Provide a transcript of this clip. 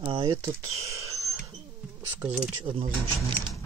А этот, сказать однозначно.